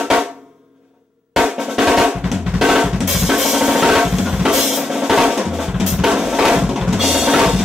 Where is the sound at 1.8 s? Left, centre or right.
Centre.